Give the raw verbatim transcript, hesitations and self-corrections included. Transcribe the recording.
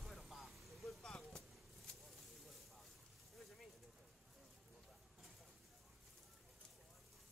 两百，两尾百五。为什么？